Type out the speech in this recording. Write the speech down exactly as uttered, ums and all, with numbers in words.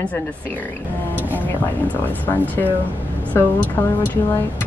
Turns into Siri. And ambient lighting's always fun too. So what color would you like?